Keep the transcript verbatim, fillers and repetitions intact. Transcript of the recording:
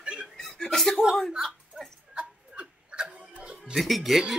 I still won. Did he get you?